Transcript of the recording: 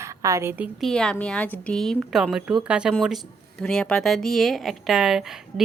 আর এদিক দিয়ে আমি আজ ডিম, টমেটো, কাঁচামরিচ, ধনিয়া পাতা দিয়ে একটা।